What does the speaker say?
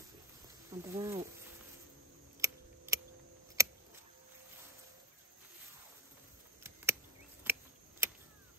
มันจะง่าย